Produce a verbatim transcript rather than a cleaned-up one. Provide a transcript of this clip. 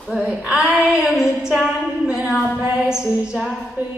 But I am the time and I'll pass as I please.